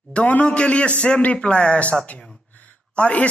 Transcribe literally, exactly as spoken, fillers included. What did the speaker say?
दोनों के लिए सेम रिप्लाई आया साथियों। और इस।